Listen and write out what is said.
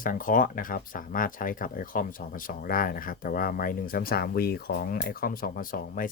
สังเคราะห์นะครับ สามารถใช้กับ ICOM 2002 ได้นะครับ แต่ว่าไมค์ 133V ของ ICOM 2002 ไม่